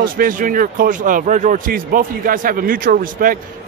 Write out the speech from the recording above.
Spence Jr., Coach Vergil Ortiz, both of you guys have a mutual respect.